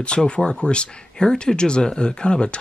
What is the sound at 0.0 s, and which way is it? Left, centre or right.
Speech, left.